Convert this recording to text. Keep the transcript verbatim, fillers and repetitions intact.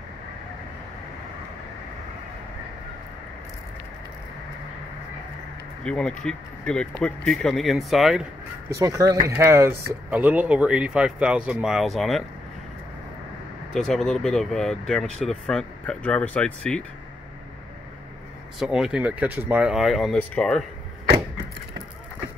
I do want to keep get a quick peek on the inside. This one currently has a little over eighty-five thousand miles on it. It does have a little bit of uh, damage to the front driver's side seat. It's the only thing that catches my eye on this car.